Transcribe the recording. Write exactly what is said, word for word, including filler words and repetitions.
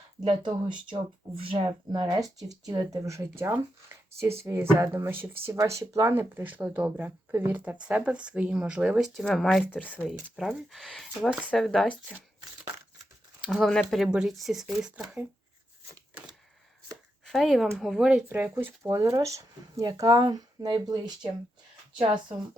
для того, щоб вже нарешті втілити в життя всі свої задуми, щоб всі ваші плани прийшли добре. Повірте в себе, в свої можливості, ви майстер своїй справі, і у вас все вдасться. Головне, переборіть всі свої страхи. Феї вам говорять про якусь подорож, яка найближчим часом.